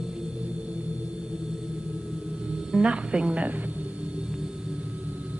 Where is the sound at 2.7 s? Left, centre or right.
Right.